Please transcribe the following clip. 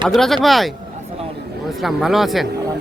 আব্দুর রাজ্জাক ভাই, ইসলাম ভালো আছেন?